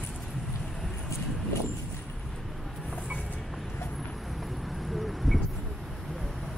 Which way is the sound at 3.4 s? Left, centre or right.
Centre.